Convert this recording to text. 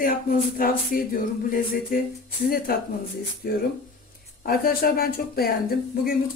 Yapmanızı tavsiye ediyorum. Bu lezzeti sizin de tatmanızı istiyorum. Arkadaşlar ben çok beğendim. Bugün